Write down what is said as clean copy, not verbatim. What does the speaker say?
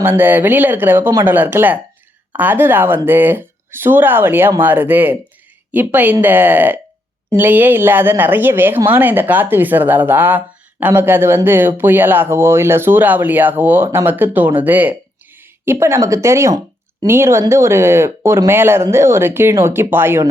அந்த வெளியில் இருக்கிற வெப்பமண்டலம் இருக்குல்ல, அதுதான் வந்து சூறாவளியாக மாறுது. இப்போ இந்த நிலையே இல்லாத நிறைய வேகமான இந்த காற்று வீசுறதால தான் நமக்கு அது வந்து புயலாகவோ இல்லை சூறாவளியாகவோ நமக்கு தோணுது. இப்போ நமக்கு தெரியும், நீர் வந்து ஒரு மேலே இருந்து ஒரு கீழ் நோக்கி பாயும்.